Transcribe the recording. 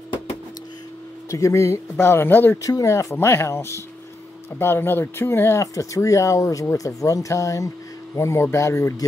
To give me about another 2.5 for my house, about another 2.5 to 3 hours worth of runtime. One more battery would give.